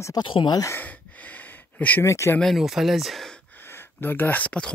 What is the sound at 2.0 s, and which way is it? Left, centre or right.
Speech, left.